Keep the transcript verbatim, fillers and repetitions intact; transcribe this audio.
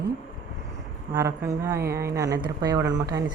ఆ రకంగా ఆయన నిద్రపోయేవాడు అనమాట. ఆయన.